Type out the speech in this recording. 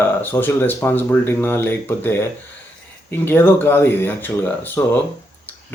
Social రెస్పాన్సిబిలిటీనా లేకపోతే ఇంకేదో కాదు ఇది యాక్చువల్గా. సో.